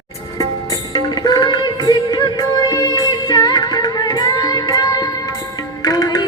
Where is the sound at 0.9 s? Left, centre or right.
Centre.